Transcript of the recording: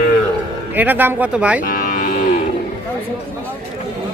এটা দাম কত ভাই?